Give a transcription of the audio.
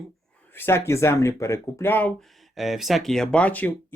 Всякі землі перекупляв, всякі я бачив.